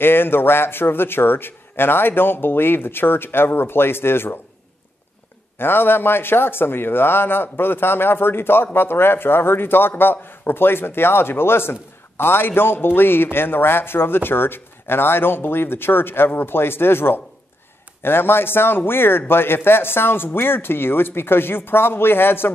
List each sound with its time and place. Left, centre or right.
0.0 s a man's voice: left
5.6 s a man's voice: left